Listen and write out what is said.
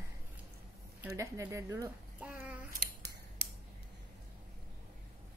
Ya udah, dadah dulu. Dah.